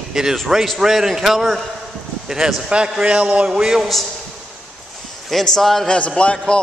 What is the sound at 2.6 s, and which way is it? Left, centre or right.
Speech, centre.